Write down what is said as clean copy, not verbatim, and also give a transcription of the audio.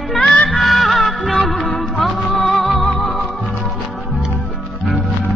ស្នេហាខ្ញុំផង។